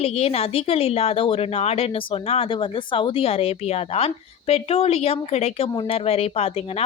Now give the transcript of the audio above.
நதிகள் இல்லாத ஒரு நாடுன்னு சொன்னால் அது வந்து சவுதி அரேபியா தான். பெட்ரோலியம் கிடைக்க முன்னர் வரை பார்த்தீங்கன்னா.